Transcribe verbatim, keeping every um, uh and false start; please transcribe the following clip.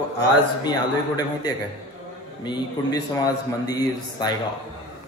आज मी आलोय कुठे माहिती आहे काय? मी कुणबी समाज मंदिर, सायगाव.